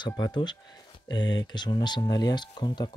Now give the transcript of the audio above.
Zapatos, que son unas sandalias con tacones.